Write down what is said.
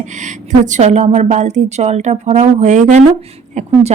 তো চলো, আমার বালতির জলটা ভরাও হয়ে গেল। এখন।